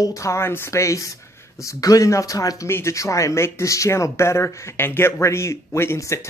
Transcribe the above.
Time space. It's good enough time for me to try and make this channel better and get ready in September.